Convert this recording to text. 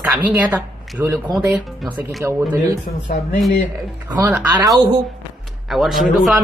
Caminheta, Júlio Koundé, não sei quem que é o outro ali. Você não sabe nem ler. Ronald Araújo. Agora o time do Flamengo.